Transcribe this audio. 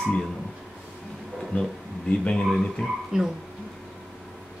See, you know. No, do you bang into anything? No.